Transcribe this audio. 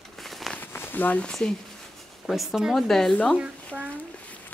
Lo alzi? Questo modello. Qua.